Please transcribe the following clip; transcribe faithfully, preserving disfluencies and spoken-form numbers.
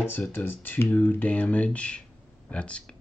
So it does two damage. That's